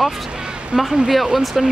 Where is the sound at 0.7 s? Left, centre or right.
Centre.